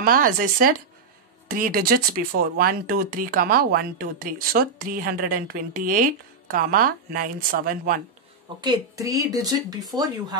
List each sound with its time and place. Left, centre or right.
0.0 s speech: right
8.5 s speech: centre